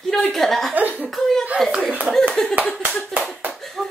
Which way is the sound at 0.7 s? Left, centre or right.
Right.